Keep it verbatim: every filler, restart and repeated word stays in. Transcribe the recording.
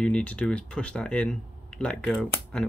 You need to do is push that in, let go, and it